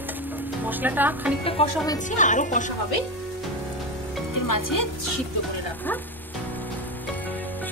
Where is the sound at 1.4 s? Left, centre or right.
Centre.